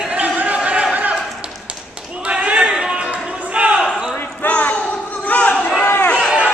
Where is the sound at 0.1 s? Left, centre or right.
Right.